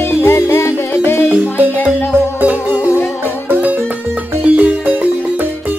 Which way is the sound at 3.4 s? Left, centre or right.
Right.